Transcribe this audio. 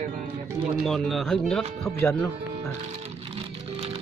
Nhìn món rất hấp dẫn luôn.